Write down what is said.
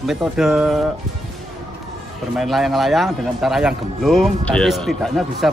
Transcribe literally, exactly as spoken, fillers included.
Metode bermain layang-layang dengan cara yang gemblung, tapi Iya. setidaknya bisa.